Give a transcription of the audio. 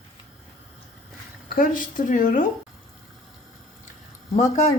Karıştırıyorum. Makarna.